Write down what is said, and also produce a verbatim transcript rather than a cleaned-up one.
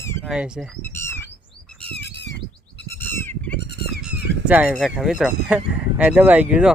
અહીં છે, ચાય બેઠા મિત્રો. એ દબાઈ ગયું જો.